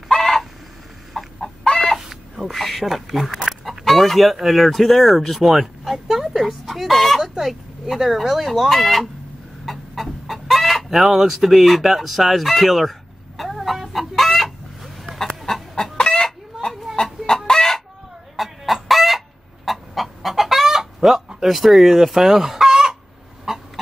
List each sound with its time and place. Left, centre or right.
0.1 s a sound: centre
1.1 s chicken: centre
2.0 s chicken: centre
2.5 s a woman's voice: centre
3.3 s speech: centre
3.8 s a woman's voice: centre
7.2 s speech: centre
9.7 s chicken: centre
15.7 s chicken: centre
18.3 s chicken: centre